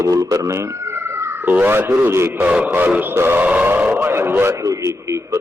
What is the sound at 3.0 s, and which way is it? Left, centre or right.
A man's voice, right.